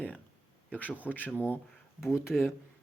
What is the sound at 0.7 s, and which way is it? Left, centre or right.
Speech, left.